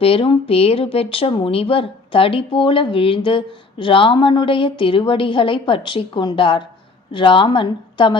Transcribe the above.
பெரும் பேறு பெற்ற முனிவர் தடிபோல வீழ்ந்து இராமனுடைய திருவடிகளைப் பற்றிக் கொண்டார். ராமன் தமது.